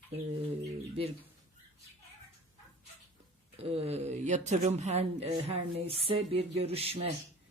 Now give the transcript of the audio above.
Bir yatırım, her neyse bir görüşme.